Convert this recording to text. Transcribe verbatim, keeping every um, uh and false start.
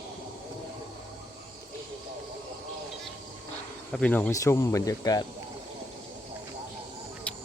ถ้าพี่น้องมาชมบรรยากาศ